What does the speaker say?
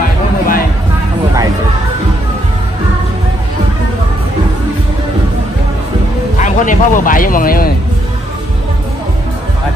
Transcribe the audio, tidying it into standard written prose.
Power buy Power buy ถามคนนี้ power buy อยู่หม่องไหนเว้ย?